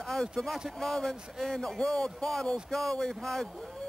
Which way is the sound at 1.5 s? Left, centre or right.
Centre.